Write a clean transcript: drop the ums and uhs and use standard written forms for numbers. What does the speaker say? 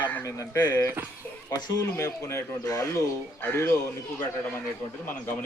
కారణం ఏంటంటే పశువులు మేపుకునేటువంటి వాళ్ళు అడవిలో నిప్పు పెట్టడం అనేటువంటిది మనం.